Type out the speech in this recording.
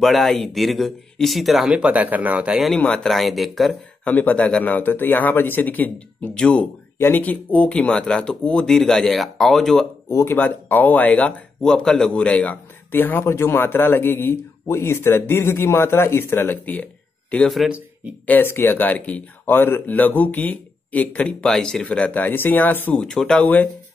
बड़ा ई दीर्घ, इसी तरह हमें पता करना होता है, यानी मात्राएं देखकर हमें पता करना होता है। तो यहाँ पर जैसे देखिए जो यानी कि ओ की मात्रा, तो ओ दीर्घ आ जाएगा, औ जो ओ के बाद औ आएगा वो आपका लघु रहेगा। तो यहाँ पर जो मात्रा लगेगी वो इस तरह, दीर्घ की मात्रा इस तरह लगती है, ठीक है फ्रेंड्स, एस के आकार की, और लघु की एक खड़ी पाई सिर्फ रहता है। जैसे यहाँ सु छोटा हुआ है।